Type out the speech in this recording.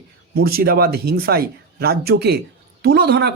মুর্শিদাবাদ হিংসায় রাজ্যকে তুলোধনা।